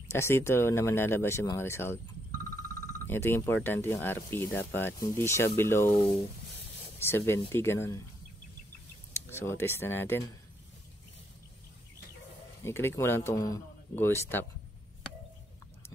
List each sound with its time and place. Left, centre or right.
0.1 s speech: centre
3.1 s speech: centre
9.1 s speech: centre
12.6 s speech: centre